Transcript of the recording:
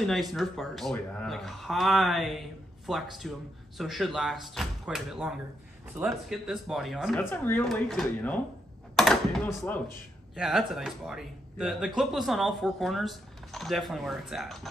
Nice Nerf bars. Oh yeah. Like high flex to them, so it should last quite a bit longer. So let's get this body on. It's got some real weight to it, you know? Ain't no slouch. Yeah, that's a nice body. The clipless on all four corners, definitely where it's at.